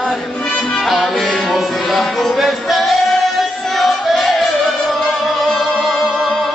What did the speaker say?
Haremos de las nubes terciopelo.